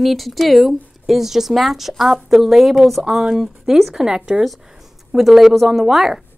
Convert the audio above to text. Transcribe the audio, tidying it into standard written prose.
Need to do is just match up the labels on these connectors with the labels on the wire.